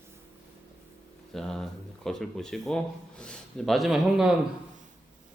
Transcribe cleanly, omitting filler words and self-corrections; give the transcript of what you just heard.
자, 거실 보시고 이제 마지막 현관.